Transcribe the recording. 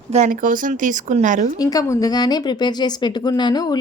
దానికోసం తీసుకున్నారు. ఇంకా ముందుగానే ప్రిపేర్ చేసి పెట్టుకున్నాను.